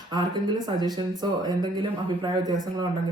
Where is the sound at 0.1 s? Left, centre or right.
Centre.